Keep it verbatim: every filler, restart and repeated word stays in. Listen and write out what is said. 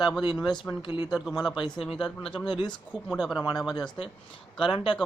त्यामध्ये इन्व्हेस्टमेंट केली तर तुम्हाला पैसे मिळतात, पण त्याच्यामध्ये रिस्क खूप मोठ्या प्रमाणामध्ये असते, कारण त्या.